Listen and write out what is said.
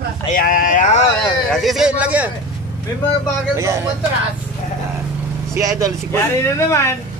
Ay, ay, ay, ay. Sige, sige, lagyan. May mga bagal pa matras. Sige, idol, si Yari na naman.